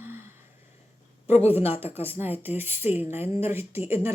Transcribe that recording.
Пробивна така, знаєте, сильна,